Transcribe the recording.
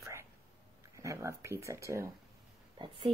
And I love pizza too. Let's see.